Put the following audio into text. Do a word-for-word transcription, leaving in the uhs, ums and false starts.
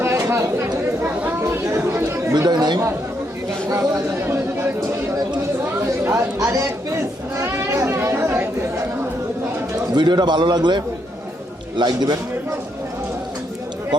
বিদায় নেই। ভিডিওটা ভালো লাগলে লাইক দিবেন।